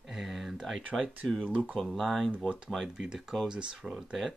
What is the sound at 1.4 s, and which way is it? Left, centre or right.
Speech, right.